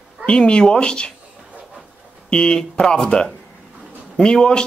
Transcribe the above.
I miłość, i prawdę. Miłość.